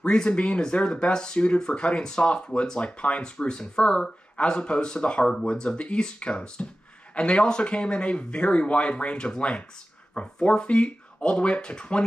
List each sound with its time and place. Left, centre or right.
0.0 s speech: centre